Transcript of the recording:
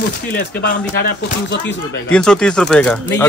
मुश्किल है। इसके बाद हम दिखा रहे हैं आपको 330 रुपए का। 330 रुपए का। नहीं,